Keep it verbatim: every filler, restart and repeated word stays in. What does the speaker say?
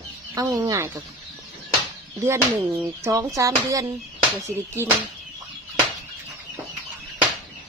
เอาง่ายๆก็ เดือนหนึ่งสองสามเดือนก็สิได้กิน